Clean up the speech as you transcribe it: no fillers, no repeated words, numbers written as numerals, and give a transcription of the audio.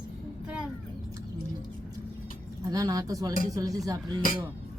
சூப்பராக இருக்கு. அதான் நாக்க சுழட்டி சுழட்டி சாப்பிட்றீங்களோ?